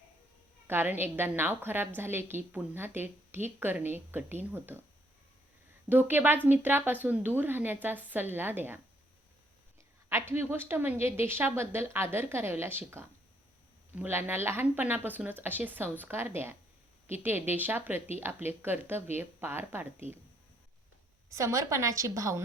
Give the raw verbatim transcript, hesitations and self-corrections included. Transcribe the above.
कारण एकदा नाव खराब झाले की पुन्हा ते ठीक करणे कठीण होतं. धोकेबाज मित्रापासून दूर राहण्याचा सल्ला द्या. आठवी गोष्ट म्हणजे देशाबद्दल आदर करायला शिका. मुलांना लहानपणापासूनच असे संस्कार द्या की ते देशाप्रती आपले कर्तव्य पार पाडतील. समर्पणाची भावना.